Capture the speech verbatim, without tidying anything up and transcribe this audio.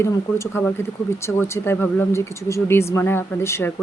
মুখরোচক খাবার খেতে খুব ইচ্ছা করছে, তাই ভাবলাম যে কিছু কিছু ডিশ বানায় আপনাদের শেয়ার করি।